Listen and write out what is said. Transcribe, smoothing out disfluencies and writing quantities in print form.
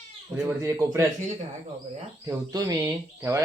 पुढे वरती एक कोपऱ्यात. ठेवशील काय कोपऱ्यात? ठेवतो मी, ठेवायला.